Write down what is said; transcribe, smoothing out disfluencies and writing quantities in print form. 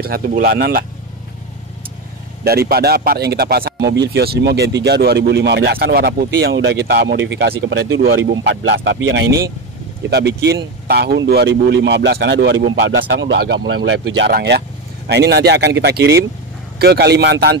Satu bulanan lah daripada part yang kita pasang mobil Vios Limo Gen 3 2015. Kan warna putih yang udah kita modifikasi kemarin itu 2014, tapi yang ini kita bikin tahun 2015 karena 2014 sekarang udah agak mulai-mulai itu jarang ya. Nah, ini nanti akan kita kirim ke Kalimantan.